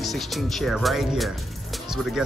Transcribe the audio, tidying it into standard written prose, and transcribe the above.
16 chair right here. This is where the guests.